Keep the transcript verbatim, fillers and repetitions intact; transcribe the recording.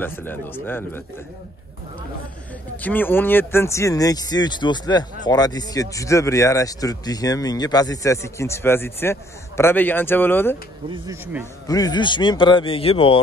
Bilasizlar do'stlar, albatta. ikki ming o'n yettinchi yil Nexia uch do'stlar, qora diska juda bir yarashib turibdi ekan bunga. Pozitsiyasi ikkinchi pozitsiya. Пробег i qancha bo'ladi? bir yuz uch ming. bir yuz uch ming пробег i bor.